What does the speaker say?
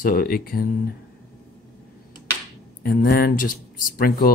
So it can, and then just sprinkle